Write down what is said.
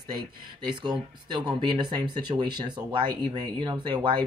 Mistake. They still gonna be in the same situation. So why even, you know what I'm saying? Why